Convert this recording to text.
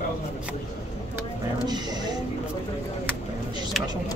Banish. Banish special.